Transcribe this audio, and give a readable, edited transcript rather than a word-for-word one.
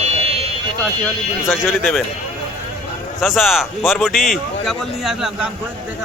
85 হলে দেবেন। চাচা, বরবটি? কেবল নিয়ে আসলাম, দাম করে।